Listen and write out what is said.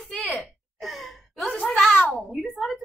Sip. It was just foul. You decided to.